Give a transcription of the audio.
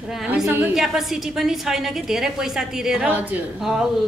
र हामीसँग क्यापासिटी पनि छैन कि धेरै पैसा तिरेर हल।